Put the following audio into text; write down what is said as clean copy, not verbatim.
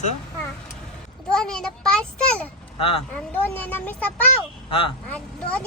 हा, दोन आहे ना पार्सल. आणि दोन आहे ना मिसळ पाव. आणि दोन.